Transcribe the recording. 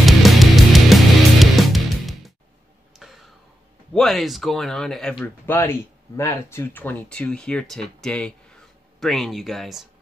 What is going on, everybody? Mattitude22 here today, bringing you guys